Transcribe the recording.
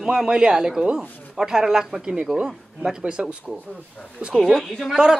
मैले हालेको हो, 18 लाखमा किनेको हो, बाँकी पैसा उसको हो, तर।